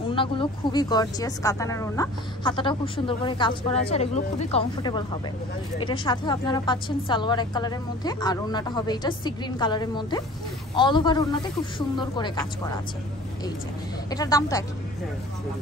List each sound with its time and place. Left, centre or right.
0.1 s a woman's voice: centre
14.1 s a woman's voice: centre